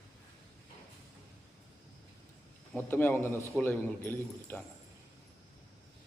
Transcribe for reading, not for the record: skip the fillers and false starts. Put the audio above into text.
மொத்தமே அவங்க அந்த ஸ்கூலை இவங்களுக்கு எழுதி கொடுத்துட்டாங்க.